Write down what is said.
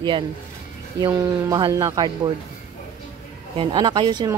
Yan. Yung mahal na cardboard. Yan. Anak, ayusin mo.